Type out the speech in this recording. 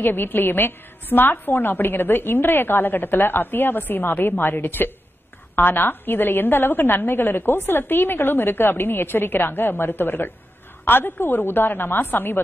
வீட்லயுமே smart phone அப்படிங்கிறது இன்றைய காலகட்டத்துல அத்தியாவசியமாவே மாறிடுச்சு. ஆனா இதுல எந்த அளவுக்கு நன்மைகள் இருக்கோ சில தீமைகளும் இருக்கு அப்படின்னு எச்சரிக்கிறாங்க மருத்துவர்கள். அதுக்கு ஒரு உதாரணமா சமீப